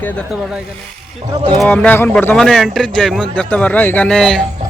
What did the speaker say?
দেখতে পারা এখানে। তো আমরা এখন বর্তমানে এন্ট্রি যাই, দেখতে পারা এখানে।